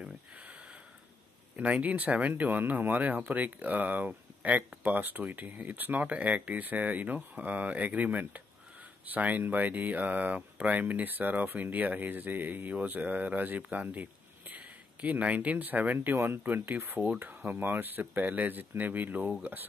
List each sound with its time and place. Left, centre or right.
1.6 s speech: right